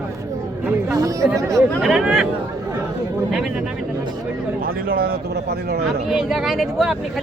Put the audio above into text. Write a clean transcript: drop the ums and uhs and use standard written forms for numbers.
পানি লড়ায় না তোমরা, পানি লড়ায় না। আমি এই জায়গায় এনে দিব, আপনি খালি।